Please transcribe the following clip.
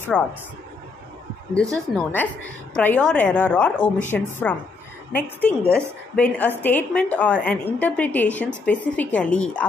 Frauds. This is known as prior error or omission from. Next thing is when a statement or an interpretation specifically